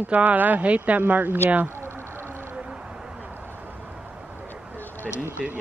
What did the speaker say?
God, I hate that martingale. They didn't do.